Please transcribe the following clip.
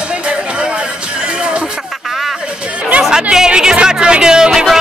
Update, we just got to Lagoon. We